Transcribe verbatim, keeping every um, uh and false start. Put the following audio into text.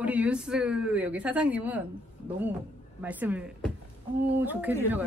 우리 윤스 여기 사장님은 너무 말씀을 어, 좋게 해주셔가지고.